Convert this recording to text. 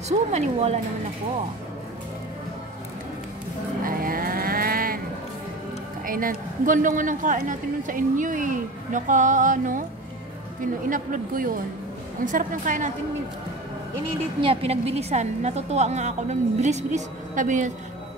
So, maniwala naman ako. Ayan. Kainan. Ang ganda nga ng kain natin nun sa inyo eh. Naka, ano, in-upload ko yun. Ang sarap ng kain natin. Inedit niya, pinagbilisan. Natutuwa nga ako nun. Bilis-bilis. Sabi niya,